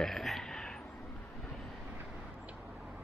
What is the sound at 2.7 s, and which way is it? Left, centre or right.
Tick-tock, centre.